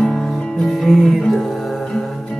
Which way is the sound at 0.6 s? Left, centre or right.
Centre.